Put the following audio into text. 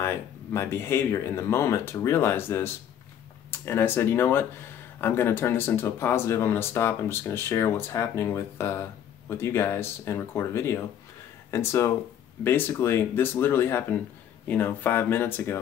My behavior in the moment to realize this. And I said, you know what? I'm going to turn this into a positive. I'm going to stop. I'm just going to share what's happening with you guys and record a video. And so basically, this literally happened, 5 minutes ago.